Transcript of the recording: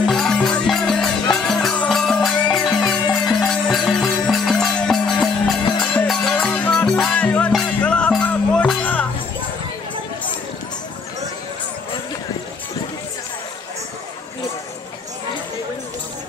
(no speech)